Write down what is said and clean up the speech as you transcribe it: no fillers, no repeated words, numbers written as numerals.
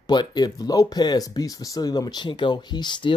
But if Lopez beats Vasiliy Lomachenko, he still